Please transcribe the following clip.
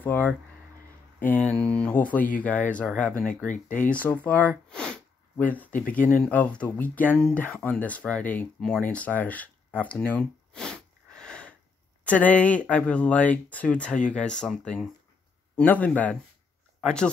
Far, and hopefully you guys are having a great day so far with the beginning of the weekend on this Friday morning slash afternoon. Today, I would like to tell you guys something. Nothing bad. I just